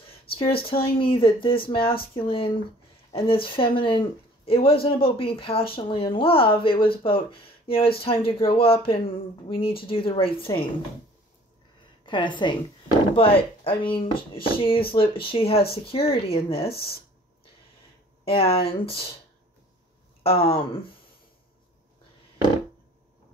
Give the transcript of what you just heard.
Spirit's telling me that this masculine and this feminine, it wasn't about being passionately in love. It was about, you know, it's time to grow up and we need to do the right thing kind of thing. But, I mean, she has security in this. And,